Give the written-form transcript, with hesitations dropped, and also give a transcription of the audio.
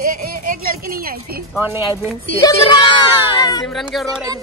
एक लड़की नहीं आई थी। कौन नहीं आई थी? सिमरन। सिमरन क्यों रो रही थी?